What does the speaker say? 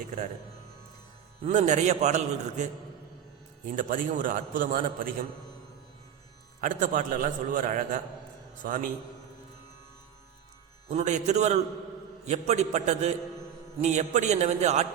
சேர்க்கிறாரு. இன்னும் நிறைய பாடல்கள் இருக்கு. இந்த பதிகம் ஒரு அற்புதமான பதிகம். அடுத்த பாட்டிலெல்லாம் சொல்லுவார் அழகா, சுவாமி உன்னுடைய திருவருள் எப்படிப்பட்டது, நீ எப்படி என்னை வந்து